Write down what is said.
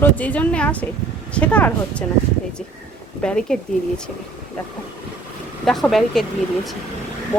যে জন্যে আসে সেটা আর হচ্ছে না। এই যে ব্যারিকেড দিয়ে দিয়েছে, দেখো দেখো ব্যারিকেড দিয়ে দিয়েছে।